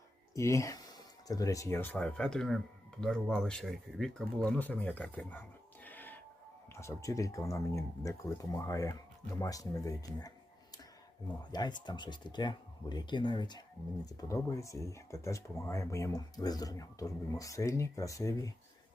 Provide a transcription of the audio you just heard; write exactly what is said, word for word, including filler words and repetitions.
І це, до речі, Ярославі Федорівні подарували ще, як Віка була, ну, це моя картина. Наша вчителька, вона мені деколи допомагає домашніми деякими, ну, яйця, там щось таке, буряки навіть. Мені це подобається, і це теж допомагає моєму виздоровленню. Тож будемо сильні, красиві.